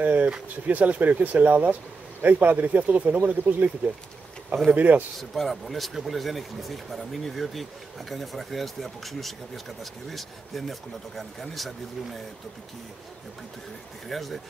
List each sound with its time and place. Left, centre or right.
0.0 s speech: right
5.3 s speech: centre
14.0 s speech: centre